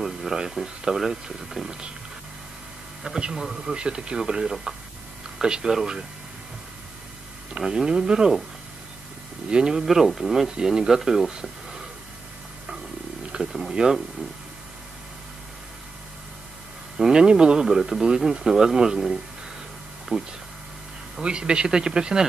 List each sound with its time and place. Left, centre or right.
0.0 s a sound: centre
0.9 s speech: centre
3.2 s speech: centre
7.6 s speech: centre
9.5 s speech: centre
9.8 s speech: centre
13.4 s speech: centre
17.1 s speech: centre
17.6 s speech: centre
20.1 s speech: right